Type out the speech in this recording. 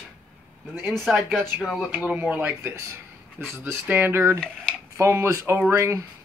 Then the inside guts are going to look a little more like this. This is the standard foamless O-ring.